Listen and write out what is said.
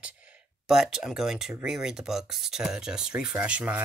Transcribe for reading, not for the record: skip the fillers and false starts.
But I'm going to reread the books to just refresh my